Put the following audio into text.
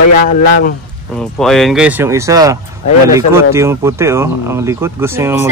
Hayaan lang. Opo, ayan guys, yung isa. Ayan, malikot yung puti oh. Ang likot, gusto niya.